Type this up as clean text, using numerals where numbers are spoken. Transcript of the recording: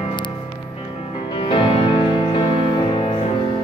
(no speech)